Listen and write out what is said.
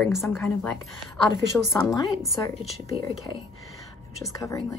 Some kind of like artificial sunlight, so it should be okay. I'm just covering like